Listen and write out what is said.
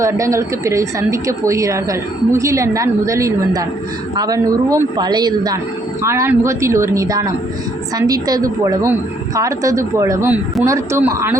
வருடங்களுக்குப் பிறகு சந்திக்கப் போகிறார்கள். முகிலன்தான் முதலில் வந்தான். அவன் உருவம் பழையதுதான். ஆனால் முகத்தில் ஒரு நிதானம். சந்தித்தது போலவும் பார்த்தது போலவும் உணர்த்தும்.